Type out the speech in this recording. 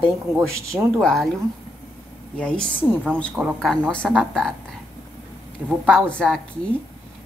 Bem com gostinho do alho. E aí sim, vamos colocar a nossa batata. Eu vou pausar aqui.